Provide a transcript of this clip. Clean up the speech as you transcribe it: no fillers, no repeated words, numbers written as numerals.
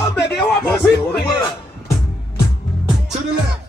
Baby, I want more people Let's go to work. To the left.